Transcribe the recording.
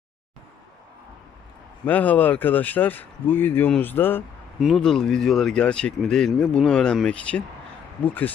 Merhaba arkadaşlar. Bu videomuzda Noodle videoları gerçek mi değil mi bunu öğrenmek için bu kısmı.